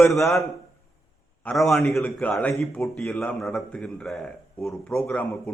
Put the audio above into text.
இவர்தான் அரவாணிகளுக்கு அழகி போட்டியெல்லாம் நடத்துகின்ற ஒரு புரோகிராமை.